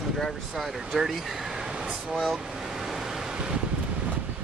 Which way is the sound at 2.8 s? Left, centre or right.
Centre.